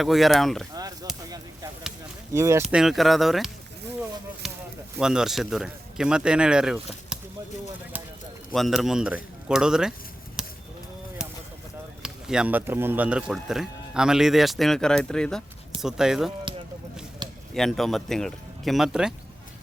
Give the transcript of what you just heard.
ಹೋಗ್ಯಾರ ಅವನ್ರಿ. ಇವು ಎಷ್ಟು ತಿಂಗಳ ಕರ ಅದಾವ ರೀ? ಒಂದು ವರ್ಷದ್ದು ರೀ. ಕಿಮ್ಮತ್ತು ಏನು ಹೇಳ್ಯಾರ ಇವಕ್ಕೆ? ಒಂದ್ರ ಮುಂದೆ ರೀ. ಕೊಡೋದು ರೀ? 80ರ ಮುಂದೆ ಬಂದ್ರೆ ಕೊಡ್ತೀರಿ. ಆಮೇಲೆ ಇದು ಎಷ್ಟು ತಿಂಗಳ ಕರ ಐತ್ರಿ ಇದು ಸುತ್ತ? ಇದು 8-9 ತಿಂಗಳು ರೀ. ಕಿಮ್ಮತ್ತು ರೀ?